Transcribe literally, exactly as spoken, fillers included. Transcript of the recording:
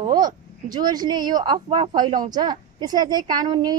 हो, जसले यो अफवाह फैलाउँछ त्यसलाई चाहिँ कानुनी।